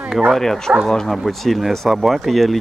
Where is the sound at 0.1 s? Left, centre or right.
Centre.